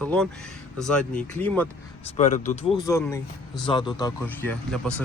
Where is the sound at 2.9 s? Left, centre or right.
Centre.